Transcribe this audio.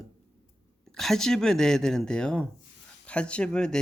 칼집을 내야 되는데요. 칼집을.